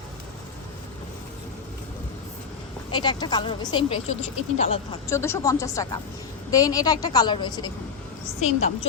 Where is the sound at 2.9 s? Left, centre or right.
Centre.